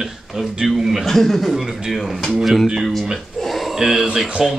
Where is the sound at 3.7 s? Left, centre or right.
Centre.